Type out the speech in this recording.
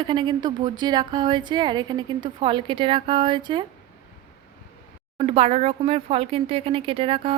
এখানে কিন্তু ভুর্জি রাখা হয়েছে, আর এখানে কিন্তু ফল কেটে রাখা হয়েছে। মোট 12 রকমের ফল কিন্তু এখানে কেটে রাখা।